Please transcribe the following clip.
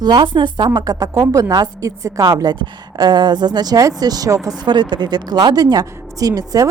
Власне, саме катакомби нас і цікавлять. Зазначається, що фосфоритові відкладення в цій місцевості.